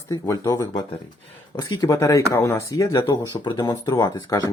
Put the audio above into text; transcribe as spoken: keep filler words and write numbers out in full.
Вольтових батарей. Оскільки батарейка у нас є, для того, щоб продемонструвати, скажімо,